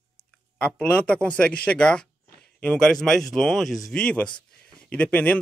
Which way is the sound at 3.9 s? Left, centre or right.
Centre.